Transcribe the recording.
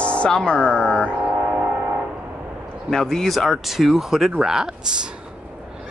Summer. Now these are two hooded rats.